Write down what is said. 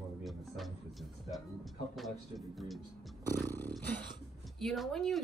Want to be in the sun because it's that couple extra degrees. You know when you